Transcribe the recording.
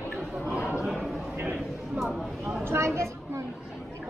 Come on. Try and get. Come on.